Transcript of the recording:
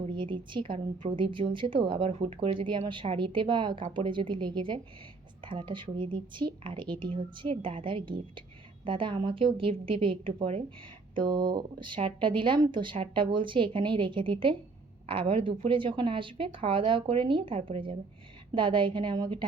সরিয়ে দিচ্ছি, কারণ প্রদীপ জ্বলছে তো, আবার হুট করে যদি আমার শাড়িতে বা কাপড়ে যদি লেগে যায়, থালাটা সরিয়ে দিচ্ছি। আর এটি হচ্ছে দাদার গিফট। দাদা আমাকেও গিফট দিবে একটু পরে। তো শার্টটা দিলাম, তো শার্টটা বলছে এখানেই রেখে দিতে, আবার দুপুরে যখন আসবে খাওয়া দাওয়া করে নিয়ে তারপরে যাবে। দাদা এখানে আমাকে।